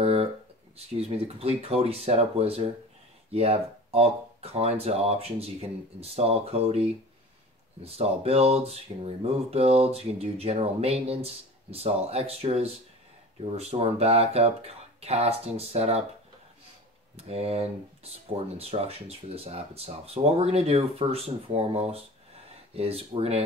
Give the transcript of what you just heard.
Excuse me, the complete Kodi setup wizard. You have all kinds of options. You can install Kodi, install builds, you can remove builds, you can do general maintenance, install extras, do a restore and backup, casting setup, and support and instructions for this app itself. So what we're going to do first and foremost is we're going to